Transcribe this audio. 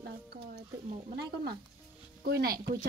ដល់កឲ្យទឹកមកម្នាក់កូនមកគួយណែគួយ។